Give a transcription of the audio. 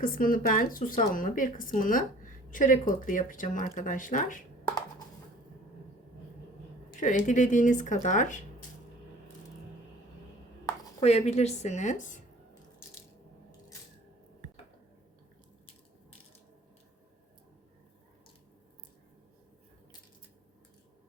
Kısmını ben susamlı, bir kısmını çörek otlu yapacağım arkadaşlar. Şöyle dilediğiniz kadar koyabilirsiniz.